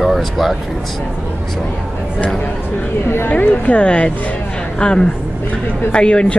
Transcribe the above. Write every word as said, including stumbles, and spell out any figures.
Are as Blackfeets. So, yeah. Very good. Um, are you enjoying?